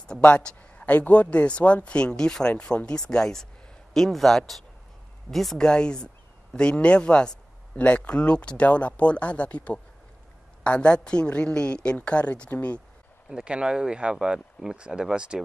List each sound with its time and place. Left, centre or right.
0.2 s speech: left
13.3 s speech: centre